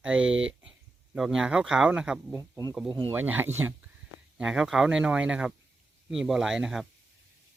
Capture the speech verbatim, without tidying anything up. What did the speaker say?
ไอ้ ดอกหญ้าขาวๆนะครับบ่ผมก็บ่ฮู้ว่าหญ้าอีหยัง หญ้าขาวๆน้อยๆนะครับ มีบ่หลายนะครับ